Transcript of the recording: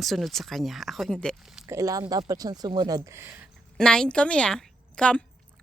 Sunod sa kanya. Ako hindi. Kailangan dapat siyang sumunod. Nine, come here. Come.